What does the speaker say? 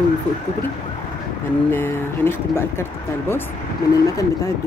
من فوق الكوبري. هنختم بقى الكارت بتاع الباص من المكان بتاع.